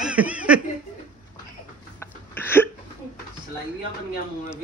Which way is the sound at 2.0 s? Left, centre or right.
Centre.